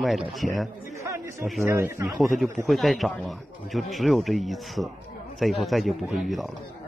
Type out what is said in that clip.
卖点钱，但是以后它就不会再涨了，你就只有这一次，再以后再就不会遇到了。